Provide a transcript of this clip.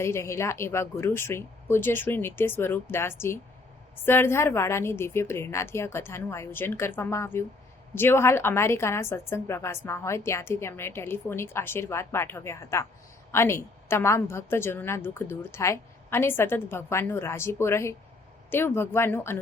રહેલા એવા ગુરુ શ્રી પૂજ્ય શ્રી નિત્ય સ્વરૂપ દાસજી સરદારવાળાની દિવ્ય પ્રેરણાથી આ કથાનું આયોજન કરવામાં આવ્યું. જેઓ હાલ અમેરિકાના સત્સંગ પ્રવાસમાં હોય ત્યાંથી તેમણે ટેલિફોનિક આશીર્વાદ પાઠવ્યા હતા અને તમામ ભક્તજનોના દુઃખ દૂર થાય અને સતત ભગવાનનો રાજીપો રહે તેવું ભગવાનનું.